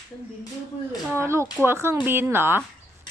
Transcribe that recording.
เครื่องบินบื้อๆ อ๋อลูกกลัวเครื่องบินเหรอ